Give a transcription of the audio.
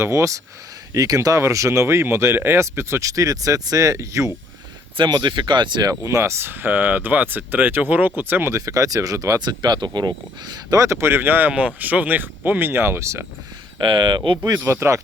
Завоз. І Кентавр вже новий, модель S504 CCU. Це модифікація у нас 23-го року, це модифікація вже 25-го року. Давайте порівняємо, що в них помінялося. Обидва трактори.